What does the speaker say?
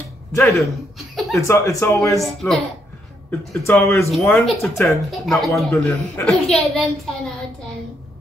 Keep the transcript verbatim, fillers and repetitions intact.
Jaden, it's it's always, look, it, it's always one to ten, not one billion. Okay, then ten out of ten.